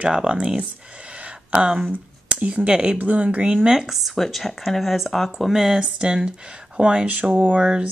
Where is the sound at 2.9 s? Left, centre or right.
Right.